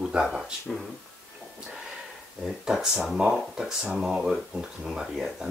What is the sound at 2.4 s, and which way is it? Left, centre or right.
Speech, centre.